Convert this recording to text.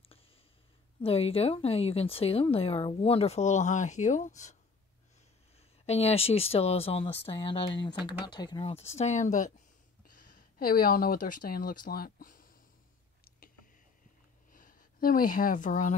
There you go. Now you can see them. They are wonderful little high heels. And yeah, she still is on the stand. I didn't even think about taking her off the stand, but hey, we all know what their stand looks like. Then we have Veronica.